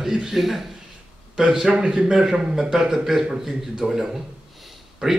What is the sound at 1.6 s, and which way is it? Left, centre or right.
A man's voice, right.